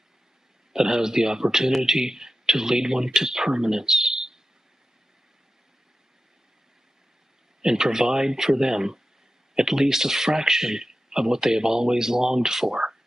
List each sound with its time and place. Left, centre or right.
0.7 s speech: centre
7.6 s speech: centre